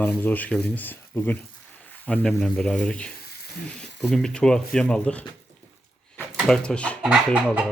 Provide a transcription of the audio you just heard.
Kanalımıza hoş geldiniz. Bugün annemle beraberik. Bugün bir tuval yem aldık. Kaytaş yumurta yem aldık.